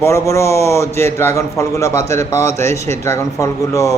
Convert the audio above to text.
বড় বড় যে ড্রাগন ফলগুলো বাজারে পাওয়া যায় সেই ড্রাগন ফলগুলো।